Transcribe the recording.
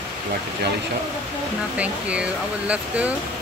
Like a jelly shot? No, thank you. I would love to.